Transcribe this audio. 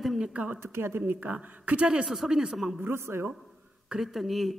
됩니까? 어떻게 해야 됩니까? 그 자리에서 소리내서 막 물었어요. 그랬더니.